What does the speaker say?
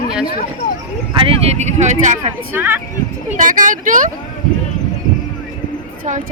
নিয়ে আসবে। আর এই যে এদিকে সবাই চা খাচ্ছে, টাকা একটু সবাই।